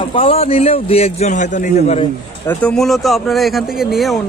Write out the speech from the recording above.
পালা নিলেও দুই একজন হয়তো নিতে পারে। তো মূলত আপনারা এখান থেকে নিয়ে।